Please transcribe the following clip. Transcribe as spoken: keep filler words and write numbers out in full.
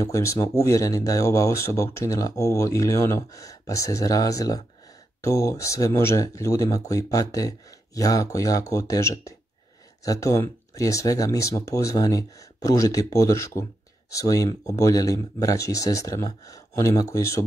U kojem smo uvjereni da je ova osoba učinila ovo ili ono pa se zarazila, to sve može ljudima koji pate jako, jako otežati. Zato prije svega mi smo pozvani pružiti podršku svojim oboljelim braći i sestrama, onima koji su